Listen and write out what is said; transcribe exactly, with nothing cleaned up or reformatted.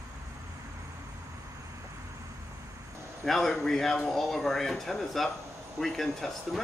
Now that we have all of our antennas up, we can test them